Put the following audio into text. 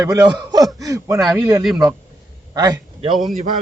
ไปแล้ว บ่น่ามีเลือดริมหรอก ไป เดี๋ยวผมสิพา